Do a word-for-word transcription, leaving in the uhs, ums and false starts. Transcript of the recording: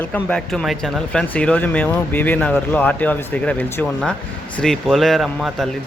Welcome back to my channel friends. ఈరోజు మేము BV నగర్లో ఆర్టీ ఆఫీస్ దగ్గర వెలిచి ఉన్న శ్రీ పోలేరమ్మ తల్లి.